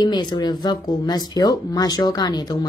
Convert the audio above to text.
မယ်ဆိုတဲ့ verb ကို must ဖြုတ် 마셔 ကနေသုံးပါ။